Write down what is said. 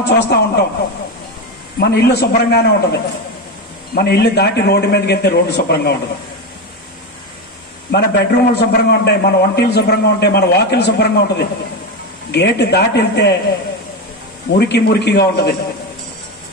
చూస్తూ ఉంటాం, మన ఇల్లు శుభ్రంగానే ఉంటుంది. మన ఇల్లు దాటి రోడ్డు మీదకి వెళ్తే రోడ్డు శుభ్రంగా ఉంటుంది. మన బెడ్రూములు శుభ్రంగా ఉంటాయి, మన వంటిల్లు శుభ్రంగా ఉంటాయి, మన వాకిలు శుభ్రంగా ఉంటుంది. గేటు దాటి వెళ్తే మురికి మురికిగా ఉంటుంది.